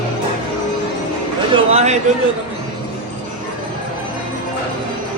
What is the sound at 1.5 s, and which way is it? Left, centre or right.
Speech, right.